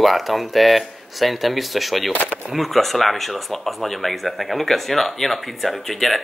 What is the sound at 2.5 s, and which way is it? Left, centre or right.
Speech, centre.